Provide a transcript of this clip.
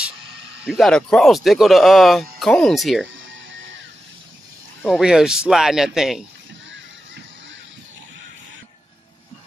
You got to cross. There go the cones here. Over here sliding that thing.